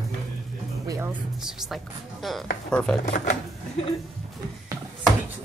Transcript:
Wheels. It's just like, Perfect.